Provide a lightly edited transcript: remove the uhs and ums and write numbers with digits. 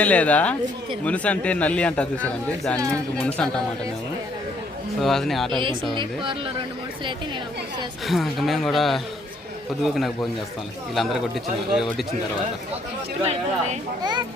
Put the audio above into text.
లేదా మునుసు అంటే నల్లి అంటారు చూసారండి, దాన్ని ఇంక మునుసు అంటామాట మేము. సో అది ఆట ఆడుకుంటా ఉంది. కూరలు రెండు ముడుసులు అయితే నేను ఒక ముడుసు. ఇంకా మేము కూడా పొద్దుగుకి నాకు భోజనం చేస్తాం వీళ్ళందరికీ వడ్డించిన తర్వాత. పడుతుంది.